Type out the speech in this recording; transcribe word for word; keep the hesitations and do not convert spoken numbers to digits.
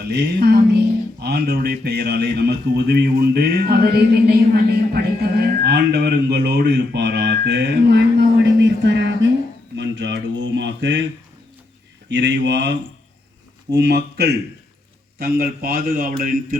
ஆமென். ஆண்டவருடைய பெயராலே நமக்கு உதவி உண்டு. அவரே விண்ணையும் மண்ணையும் படைத்தவர். ஆண்டவர் உங்களோடு இருப்பாராக. உம் ஆன்மாவோடும் இருப்பாராக. மன்றாடுவோமாக. இறைவா, உம் மக்கள் தங்கள் பாதுகாவலரின் திரு.